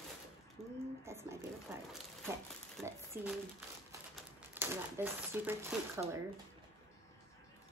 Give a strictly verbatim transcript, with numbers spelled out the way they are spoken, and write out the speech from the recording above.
Ooh, that's my favorite part. Okay, let's see. We got this super cute color.